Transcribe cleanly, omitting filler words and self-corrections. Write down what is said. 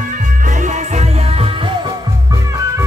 Ayah saya.